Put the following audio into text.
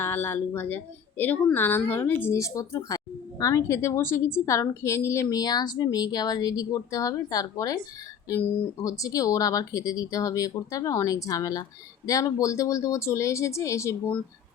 ডাল, আলু ভাজা, এরকম নানান ধরনের জিনিসপত্র খাই। আমি খেতে বসে গেছি, কারণ খেয়ে নিলে মেয়ে আসবে, মেয়েকে আবার রেডি করতে হবে, তারপরে হচ্ছে কি ওর আবার খেতে দিতে হবে, এ করতে হবে, অনেক ঝামেলা। দেখলো বলতে বলতে ও চলে এসেছে, এসে বোন।